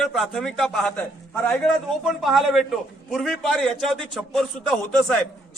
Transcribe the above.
प्राथमिकता पाहत आहे. हा रायगडात ओपन पाहायला भेटतो. पूर्वी पार याच्यावरती छप्पर सुद्धा होतं साहेब.